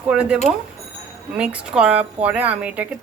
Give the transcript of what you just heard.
করে দেব। মিক্সড করার পরে আমি এটাকে